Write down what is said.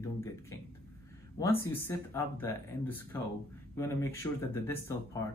Don't get kinked. Once you set up the endoscope, you want to make sure that the distal part